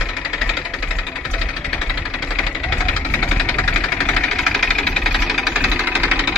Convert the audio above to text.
(no speech)